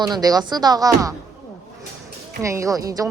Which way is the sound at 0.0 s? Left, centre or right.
Centre.